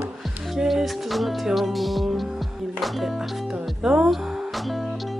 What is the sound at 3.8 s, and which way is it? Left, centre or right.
Music, centre.